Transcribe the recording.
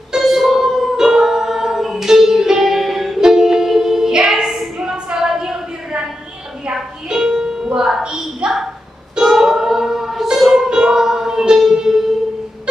Sol, fa, mi, re, mi. Yes, diulang sekali lagi lebih berani, lebih yakin. 2, 3. Fa, sol, fa, mi.